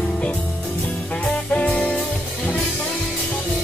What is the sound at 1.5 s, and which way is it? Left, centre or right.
Music, left.